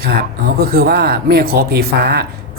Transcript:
ครับอ๋อก็คือว่าแม่ขอผีฟ้า